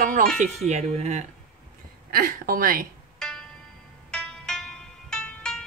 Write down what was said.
ต้องลองเคลียร์ดูนะฮะ อ่ะ เอาใหม่